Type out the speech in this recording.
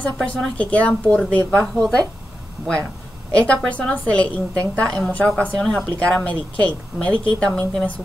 Esas personas que quedan por debajo de, bueno, estas personas se le intenta en muchas ocasiones aplicar a Medicaid. Medicaid también tiene sus